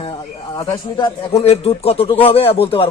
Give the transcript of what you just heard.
28 litre. এখন এর দুধ কতটুকু হবে বলতে পারবো।